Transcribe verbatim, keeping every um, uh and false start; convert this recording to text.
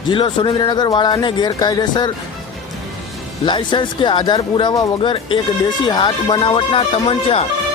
જિલ્લો સુરેન્દ્રનગર વાળાને ગેરકાયદેસર લાયસન્સ કે આધાર પુરાવા વગર એક દેશી હાથ બનાવટના તમંચા.